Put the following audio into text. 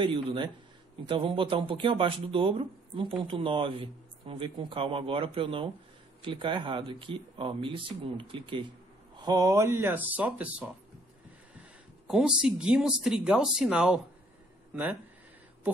Período, né? Então vamos botar um pouquinho abaixo do dobro, 1.9. Vamos ver com calma agora para eu não clicar errado aqui, ó, milissegundo, cliquei. Olha só, pessoal. Conseguimos trigar o sinal, né?